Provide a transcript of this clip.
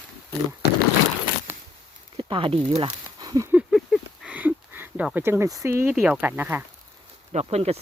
นี่นะ คือตาดีอยู่ล่ะ ดอกก็จังเป็นสีเดียวกันนะคะ ดอกเพิ่นก็